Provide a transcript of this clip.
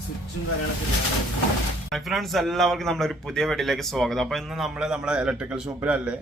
സ്വിച്ചും കാര്യങ്ങളൊക്കെ. Hi friends, എല്ലാവർക്കും നമ്മളൊരു പുതിയ വീഡിയോയിലേക്ക് സ്വാഗതം. അപ്പോൾ ഇന്ന് നമ്മൾ നമ്മളെ ഇലക്ട്രിക്കൽ ഷോപ്പിലല്ലേ.